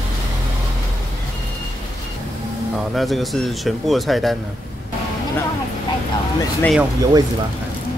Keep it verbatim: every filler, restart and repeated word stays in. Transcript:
好，那这个是全部的菜单呢。内用还是带走？内内用有位置吗？